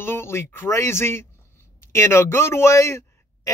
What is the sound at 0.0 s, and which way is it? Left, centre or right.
Speech, left.